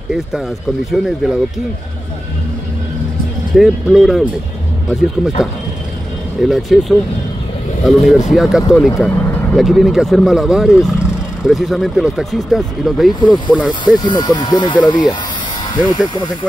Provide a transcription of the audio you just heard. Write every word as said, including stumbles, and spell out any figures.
Estas condiciones del adoquín, deplorable. Así es como está el acceso a la Universidad Católica. Y aquí tienen que hacer malabares precisamente los taxistas y los vehículos por las pésimas condiciones de la vía. Miren ustedes cómo se encuentra.